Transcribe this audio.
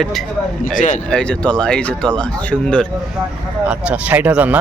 এই যে তলা, এই যে তলা, সুন্দর। আচ্ছা, 60,000 না?